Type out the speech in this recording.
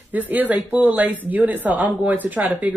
This is a full lace unit, so I'm going to try to figure